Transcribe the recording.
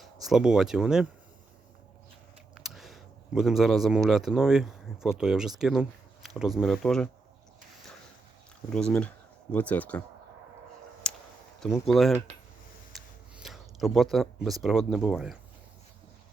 Слабуваті вони. Будемо зараз замовляти нові. Фото я вже скинув. Розміри теж. Розмір 20. Тому, колеги, робота без пригод не буває.